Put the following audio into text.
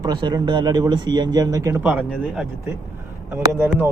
പ്രഷറുണ്ട്, നല്ല അടിപൊളി CNG ആണെന്നൊക്കെയാണ് പറഞ്ഞത് അജിത്ത്. നമുക്ക് എന്തായാലും.